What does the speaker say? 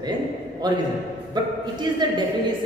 Organism. But it is the definition.